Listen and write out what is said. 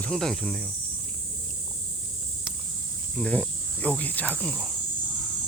상당히 좋네요. 근데 여기 작은 거.